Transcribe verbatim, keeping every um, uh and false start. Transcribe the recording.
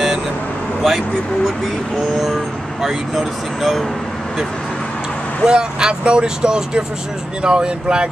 White people would be, or are you noticing no differences? Well, I've noticed those differences, you know, in black.